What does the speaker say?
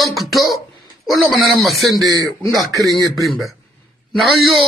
Donc to o no manana masende nga krenye brimbe na yo.